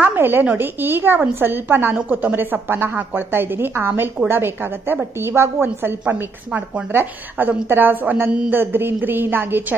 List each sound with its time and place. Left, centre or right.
0.0 s a woman's voice: right